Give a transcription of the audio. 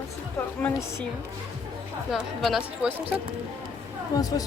У мене 7. Да, 12,80. У нас.